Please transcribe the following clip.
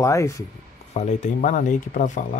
Life. Falei, tem bananei aqui pra falar.